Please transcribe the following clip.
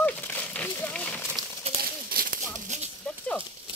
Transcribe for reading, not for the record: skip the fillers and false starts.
দেখছো?